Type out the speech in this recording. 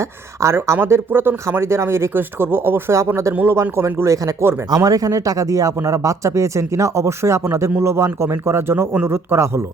আর আমাদের পুরাতন খামারিদের আমি রিকোয়েস্ট করব, অবশ্যই আপনাদের মূল্যবান কমেন্টগুলো এখানে করবেন। আমার এখানে টাকা দিয়ে আপনারা বাচ্চা পেয়েছেন কিনা অবশ্যই আপনাদের মূল্যবান কমেন্ট করার জন্য অনুরোধ করা হলো।